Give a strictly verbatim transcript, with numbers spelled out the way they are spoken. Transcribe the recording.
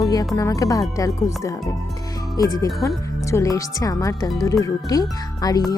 গিয়ে এখন আমাকে ভাত ডাল খুঁজতে হবে। এই যে দেখুন, চলে এসছে আমার তন্দুরি রুটি আর।